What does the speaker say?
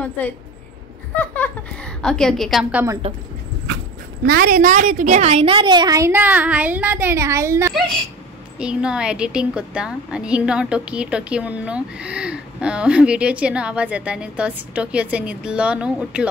चोयत. Okay okay, काम काम म्हणतो. ना रे ना रे, तुगे हायना रे, हायना, हायल ना तेणें, हायल ना. हिंग न्हू एडिटींग कोत्ता आनी हिंग न्हू टोकी टोकी म्हूण न्हू विडियोचेर न्हू आवाज येता आनी तो टोकियोचे न्हिदलो न्हू उठलो.